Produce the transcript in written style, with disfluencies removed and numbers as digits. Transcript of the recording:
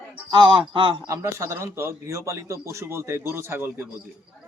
আমরা সাধারণত গৃহপালিত পশু বলতে গরু ছাগলকে বুঝি।